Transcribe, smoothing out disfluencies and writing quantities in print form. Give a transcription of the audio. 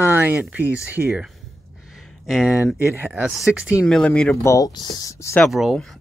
Giant piece here. And it has 16 millimeter bolts, several.